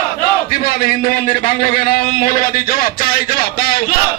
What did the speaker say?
ত্রিপুরাতে হিন্দু মন্দির ভাঙলো কেন? মৌলবাদী জবাব চাই, জবাব দাও।